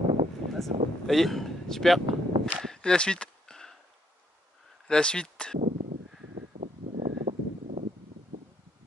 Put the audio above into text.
Ça y est, super. Et la suite. La suite.